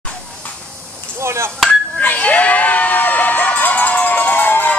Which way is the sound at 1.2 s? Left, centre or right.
Right.